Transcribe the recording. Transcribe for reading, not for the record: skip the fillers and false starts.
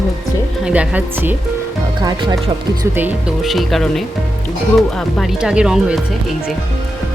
হচ্ছে, আমি দেখাচ্ছি খাট ফাট সব কিছুতেই, তো সেই কারণে পুরো বাড়িটা আগে রং হয়েছে। এই যে।